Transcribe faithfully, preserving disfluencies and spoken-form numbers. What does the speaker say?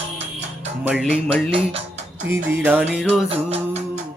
మళ్ళీ మళ్ళీ ఇది రాని రోజు.